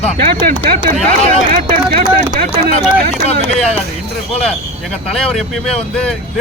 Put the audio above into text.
Captain captain captain captain captain captain. கண்டிப்பா மிகையாகாது. இன்று போல எங்க தலைவர் எப்பயுமே வந்து.